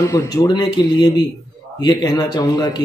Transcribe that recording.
को जोड़ने के लिए भी ये कहना चाहूँगा कि।